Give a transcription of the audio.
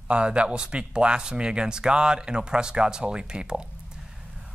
that will speak blasphemy against God and oppress God's holy people.